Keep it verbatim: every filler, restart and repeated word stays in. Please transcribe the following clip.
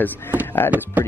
That is pretty.